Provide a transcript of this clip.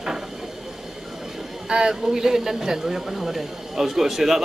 Well, we live in London, but we're up on holiday. I was going to say that.